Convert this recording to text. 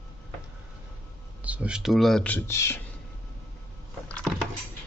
Coś tu leczyć.